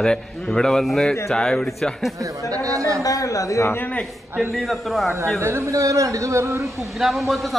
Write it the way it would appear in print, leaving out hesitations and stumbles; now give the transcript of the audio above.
അതെ, ഇവിടെ വന്ന് ചായ കുടിച്ച അത് കഴിഞ്ഞാണ് എക്സ്റ്റെൻഡ് ചെയ്ത് അത്ര ആക്കിയത്. പിന്നെ വേറെ ഇത് വേറെ ഒരു കുഗ്രാമം പോലത്തെ.